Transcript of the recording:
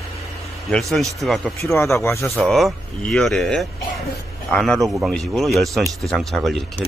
열선 시트가 또 필요하다고 하셔서 2열에 아날로그 방식으로 열선 시트 장착을 이렇게.